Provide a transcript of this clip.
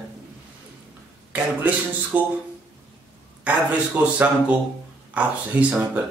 Calculations को, average को, सम को आप सही समय पर।